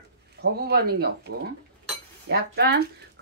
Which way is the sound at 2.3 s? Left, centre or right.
Right.